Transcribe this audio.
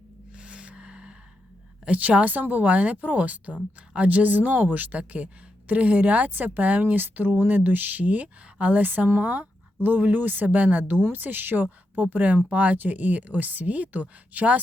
Часом буває непросто, адже знову ж таки тригеряться певні струни душі, але сама ловлю себе на думці, що попри емпатію і освіту, часом